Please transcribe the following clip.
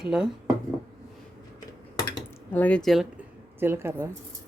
అలాగే జీలకర్ర.